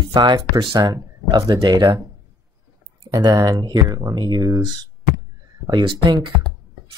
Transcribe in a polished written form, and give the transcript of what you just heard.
5% of the data. And then here, I'll use pink.